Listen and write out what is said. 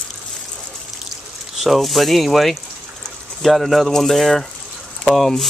So, but anyway, got another one there.